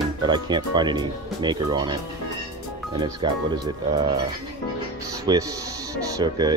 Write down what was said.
But I can't find any maker on it. And it's got, what is it, Swiss circa